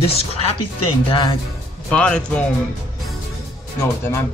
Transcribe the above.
This crappy thing that I bought it from, no, that my